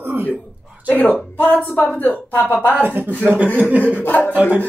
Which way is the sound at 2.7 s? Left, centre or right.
Right.